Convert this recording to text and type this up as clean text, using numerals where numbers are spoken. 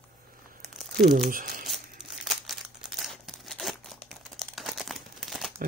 Who knows?